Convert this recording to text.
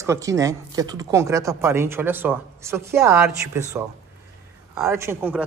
Aqui, né, que é tudo concreto aparente, olha só. Isso aqui é arte, pessoal. Arte em concreto.